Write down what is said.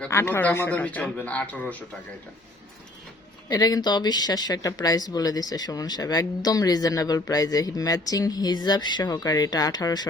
কোনো দামাদামি চলবে না, 1800 টাকা এটা। এটা কিন্তু অবিশ্বাস্য একটা প্রাইস বলে দিছে সুমন সাহেব, একদম রিজনেবল প্রাইসে ম্যাচিং হিজাব সহকারে এটা 1800।